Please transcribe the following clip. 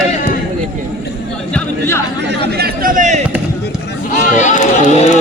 ও।